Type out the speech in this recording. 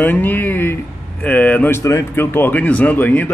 Não estranhe, porque eu estou organizando ainda.